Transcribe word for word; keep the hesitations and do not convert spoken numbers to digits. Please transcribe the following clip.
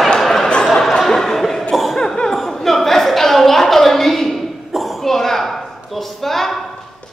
No, veste la guarda le mi. Cora, tos fa.